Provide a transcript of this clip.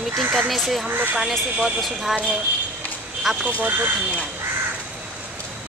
Meeting करने से हम लोग को आने से बहुत बहुत सुधार है। आपको बहुत बहुत धन्यवाद।